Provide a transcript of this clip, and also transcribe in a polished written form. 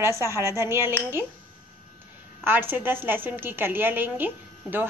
थोड़ा सा हरा धनिया लेंगे, 8 से 10 लहसुन की कलियां लेंगे, 2